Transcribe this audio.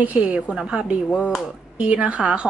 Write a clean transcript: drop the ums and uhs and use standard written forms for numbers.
เคคุณภาพดีเวอร์นี้นะคะของ